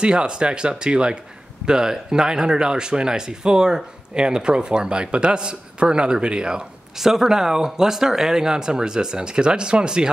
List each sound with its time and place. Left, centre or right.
0.0 s speech: centre
7.0 s speech: centre